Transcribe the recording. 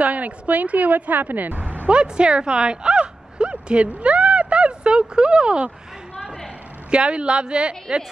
So I'm going to explain to you what's happening. What's terrifying? Oh, who did that? That's so cool. I love it. Gabby loves it. It's